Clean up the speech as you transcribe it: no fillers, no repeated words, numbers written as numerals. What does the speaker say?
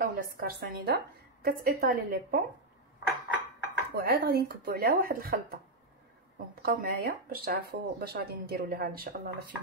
اولا سكر سنيده، كت étaler les pommes، وعاد غادي نكبوا عليها واحد الخلطة. وبقاو معايا باش تعرفوا باش غادي نديروا لها ان شاء الله.